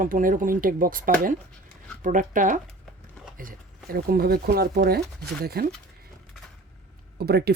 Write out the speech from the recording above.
সম্পূর্ণ এরকম intact box পাবেন। প্রোডাক্টটা এই যে এরকমভাবে খোলার পরে এই যে দেখেন, উপরে একটি।